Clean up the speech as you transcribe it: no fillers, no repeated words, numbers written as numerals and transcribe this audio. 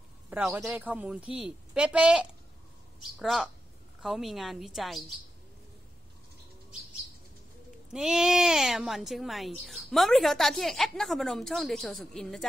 เราก็จะได้ข้อมูลที่เป๊ะๆเพราะเขามีงานวิจัย นี่หม่อนเชียงใหม่เมื่อริเขาตาเที่ยงแอดนครพนมช่องเดโชสุขอินนะจ๊ะ